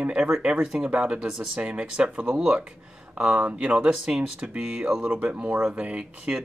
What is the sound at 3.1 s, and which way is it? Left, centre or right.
Speech, centre.